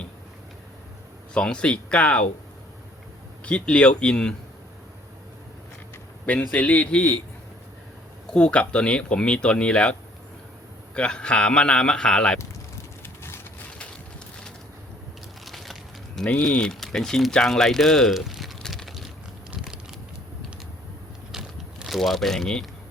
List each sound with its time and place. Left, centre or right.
1.3 s speech: centre
3.4 s speech: centre
6.4 s speech: centre
8.3 s speech: centre
13.0 s vehicle: left
15.4 s a sound: centre
16.4 s speech: centre
19.5 s a sound: centre
21.3 s a sound: centre
21.8 s speech: centre